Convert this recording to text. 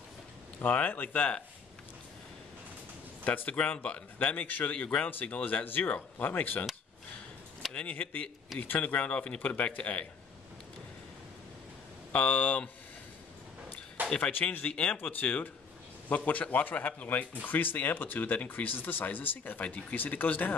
All right, like that. That's the ground button. That makes sure that your ground signal is at 0. Well, that makes sense. And then you turn the ground off and you put it back to A. If I change the amplitude, look, watch what happens when I increase the amplitude. That increases the size of the signal. If I decrease it, it goes down.